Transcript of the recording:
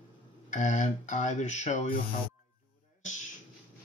And I will show you how I do this.